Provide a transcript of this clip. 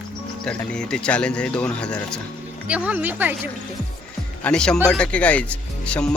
तर आणि ते चॅलेंज आहे 2000चं. तेव्हा मी पाहिजे होते. आणि 100% गाईज, 100.